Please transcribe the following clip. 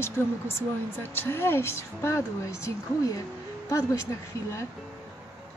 Promyku słońca, cześć, wpadłeś, dziękuję. Wpadłeś na chwilę.